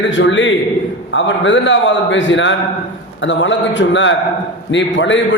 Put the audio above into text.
சொல்லி அவன் விதண்டாவாதம் பேசினான். அந்த மலக்கு சொன்னார், நீ பழையபடி.